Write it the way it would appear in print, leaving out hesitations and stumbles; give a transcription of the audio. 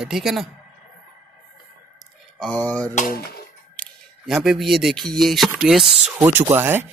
ठीक है ना। और यहाँ पे भी ये देखिए ये स्ट्रेस हो चुका है।